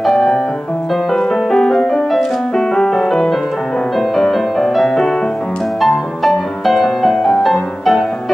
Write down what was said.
(no speech)